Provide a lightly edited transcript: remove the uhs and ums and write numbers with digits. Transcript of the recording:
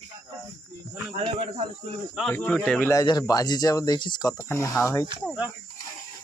একটু টেবিলাইজার বাজিয়ে যাবো, দেখিস কতখানি হাওয়া হয়েছে।